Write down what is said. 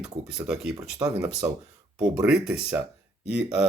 Після того, як її прочитав, він написав: "Побритися і